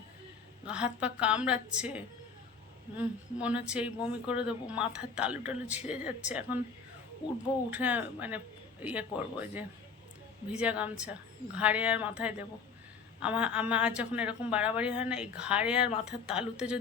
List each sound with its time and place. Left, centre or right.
0.6 s a woman's voice: centre
7.7 s a woman's voice: centre